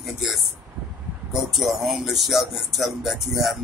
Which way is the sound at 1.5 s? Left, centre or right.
Centre.